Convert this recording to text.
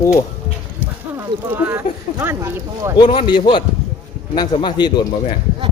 ปู นอนดีโพด โอ้นอนดีโพด นั่งสมาธิโดนบ่แม่?